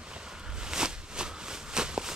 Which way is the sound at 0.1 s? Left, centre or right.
Centre.